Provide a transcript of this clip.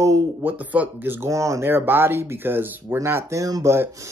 What the fuck is going on in their body because we're not them, but